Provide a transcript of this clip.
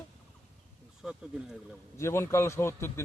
70 দিন হয়ে গেল। জীবনকাল 70 দিন।